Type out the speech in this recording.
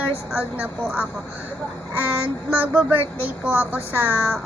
Years old na po ako. And magbo-birthday po ako sa